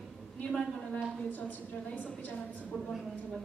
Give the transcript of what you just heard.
निर्माण गर्न लागेको यो चलचित्रलाई सबैजनाले सपोर्ट गर्नुहुन्छ।